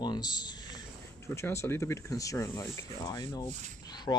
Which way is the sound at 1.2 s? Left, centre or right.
Centre.